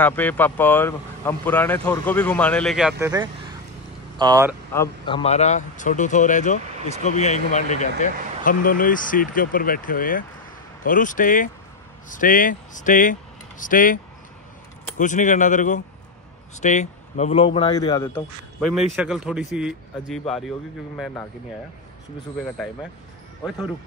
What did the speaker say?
यहाँ पे पापा और हम पुराने थोर को भी घुमाने लेके आते थे, और अब हमारा छोटू थोर है जो, इसको भी यहीं घुमाने लेके आते हैं। हम दोनों इस सीट के ऊपर बैठे हुए हैं। थोरू stay stay stay stay, कुछ नहीं करना तेरे को, स्टे। मैं व्लॉग बना के दिखा देता हूँ। भाई मेरी शक्ल थोड़ी सी अजीब आ रही होगी क्योंकि मैं नहा के नहीं आया, सुबह सुबह का टाइम है। ओए थोरू।